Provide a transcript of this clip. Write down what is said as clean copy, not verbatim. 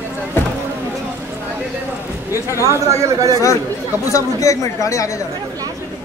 Sir Kapoor साहब रुकिए एक मिनट, गाड़ी आगे जा रही है।